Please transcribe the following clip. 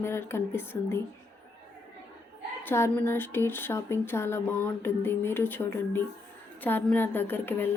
Mirror కనిపిస్తుంది. Charminar street shopping చాలా బాగుంటుంది. మీరు చూడండి. చార్మినార్ దగ్గరికి.